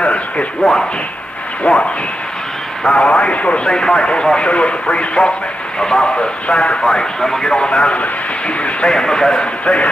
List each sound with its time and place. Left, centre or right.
0.0 s speech: left
1.6 s speech: left